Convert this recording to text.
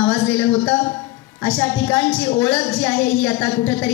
नावाजलेलं होतं. अशा ठिकाणची ओळख जी आहे ही आता कुठेतरी.